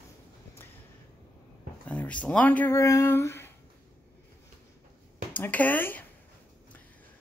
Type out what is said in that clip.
And there's the laundry room. Okay.